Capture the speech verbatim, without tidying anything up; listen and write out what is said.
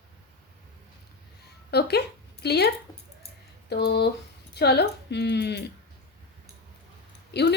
ওকে, clear? তো চলো। Unit.